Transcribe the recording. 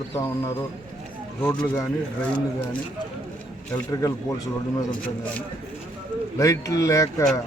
ఉన్నారు. రోడ్లు కానీ, డ్రైన్లు కానీ, electrical poles road మీద ఉండటం కానీ, లైట్లు లేక.